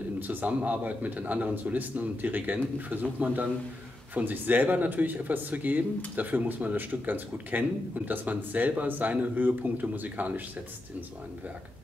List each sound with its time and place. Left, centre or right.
0.3 s speech: right